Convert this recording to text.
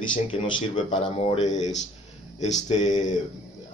Dicen que no sirve para amores.